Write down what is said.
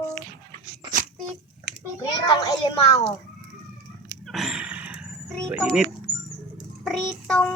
Pritong alimango. Mainit. Pritong.